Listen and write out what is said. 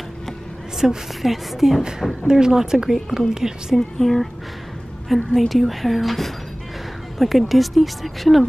So festive. There's lots of great little gifts in here. And they do have like a Disney section of